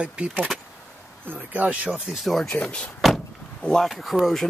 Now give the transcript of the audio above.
People, and I gotta show off these door jambs. Lack of corrosion.